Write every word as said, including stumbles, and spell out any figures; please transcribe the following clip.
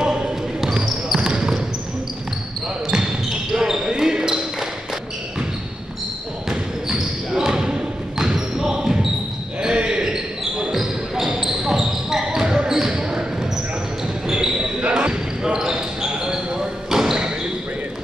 Bring it.